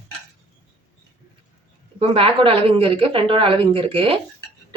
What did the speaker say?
இப்போ பேக்கோட அளவு இங்கே இருக்குது, ஃப்ரண்டோட அளவு இங்கே இருக்குது.